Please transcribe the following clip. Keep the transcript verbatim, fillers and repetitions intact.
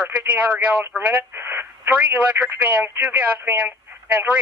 fifteen hundred gallons per minute, three electric fans, two gas fans, and three.